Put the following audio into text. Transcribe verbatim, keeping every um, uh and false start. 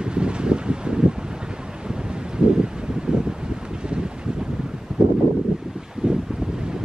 (no speech)